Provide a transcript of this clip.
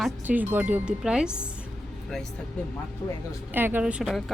38 body অবধি। Price? Price থাকবে মাত্র 1100 টাকা। 1100 টাকা।